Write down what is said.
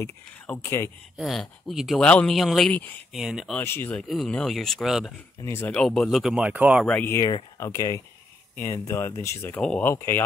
Okay, will you go out with me, young lady? And she's like, ooh, no, you're a scrub. And he's like, oh, but look at my car right here. Okay. And then she's like, oh, okay,